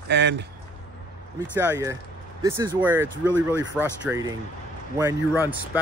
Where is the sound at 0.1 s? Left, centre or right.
Right.